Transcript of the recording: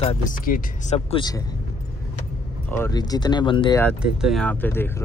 Biscuit सब कुछ है। और जितने बंदे आते तो यहाँ पे देख लो।